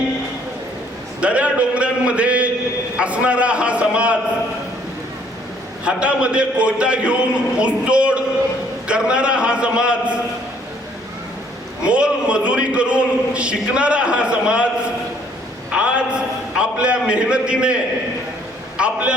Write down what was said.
दऱ्या डोंगरांमध्ये असणारा हा समाज, हातामध्ये कोयता घेऊन ऊसतोड करणारा हा समाज, मोल मजुरी करून शिकणारा हा समाज आज आपल्या मेहनतीने आपल्या.